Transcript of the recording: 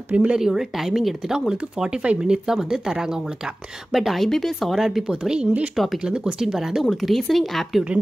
ப்ரிலிமினரியோட timing எடுத்துட்டா உங்களுக்கு 45 minutes தான் வந்து தராங்க உங்களுக்கு. But IBPS RRB பொறுத்தவரை இங்கிலீஷ் டாப்பிக்லேருந்து கொஸ்டின் வராது. உங்களுக்கு ரீசனிங், ஆப்டிடியூட் ரெண்டு.